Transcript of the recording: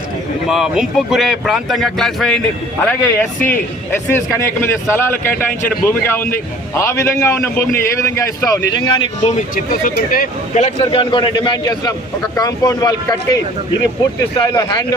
ముంపుకు గురే ప్రాంతంగా క్లాసిఫై అయింది. అలాగే ఎస్సీస్కి అనేక మంది స్థలాలు కేటాయించిన భూమిగా ఉంది. ఆ విధంగా ఉన్న భూమిని ఏ విధంగా ఇస్తావు? నిజంగా నీకు భూమి చిత్తశుద్ధి ఉంటే కలెక్టర్ గారిని కూడా డిమాండ్ చేస్తున్నాం, ఒక కాంపౌండ్ వాళ్ళు కట్టి ఇది పూర్తి స్థాయిలో హ్యాండ్.